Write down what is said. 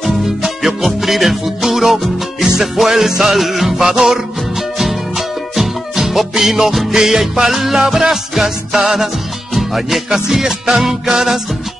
Vio construir el futuro y se fue El Salvador. Opino que hay palabras gastadas, añejas y estancadas.